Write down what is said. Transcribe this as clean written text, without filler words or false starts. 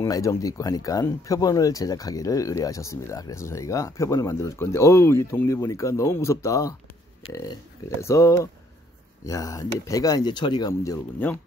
애정도 있고 하니까 표본을 제작하기를 의뢰하셨습니다. 그래서 저희가 표본을 만들어 줄 건데, 어우, 이 독니 보니까 너무 무섭다. 예, 그래서 야, 이제 배가 이제 처리가 문제로군요.